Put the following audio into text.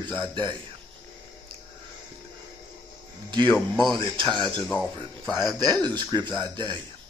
I dare you. Give money, tithes, and offering. Find that in the scripture, I dare you.